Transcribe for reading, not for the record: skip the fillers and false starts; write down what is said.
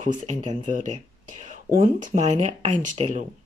Ändern würde. Und meine Einstellung.